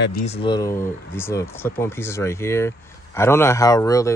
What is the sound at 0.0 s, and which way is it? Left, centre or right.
Speech, left.